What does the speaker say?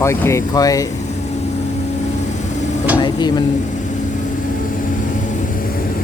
คอยเกรดคอย ตรงไหนที่มัน